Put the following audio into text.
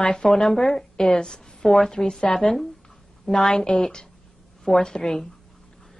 My phone number is 437-9843.